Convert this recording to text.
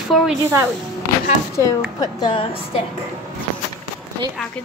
Before we do that, you have to put the stick. Okay, I can.